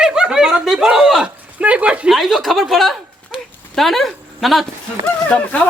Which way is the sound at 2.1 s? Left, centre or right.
Centre.